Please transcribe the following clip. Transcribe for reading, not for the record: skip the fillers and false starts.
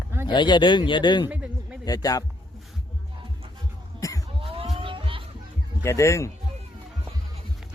เฮ้ยอย่าดึง อย่าดึง ไม่ดึงไม่ดึง อย่าจับ อย่าดึง